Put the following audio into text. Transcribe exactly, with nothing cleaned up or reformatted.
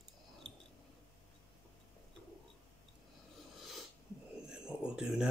And then what we'll do now.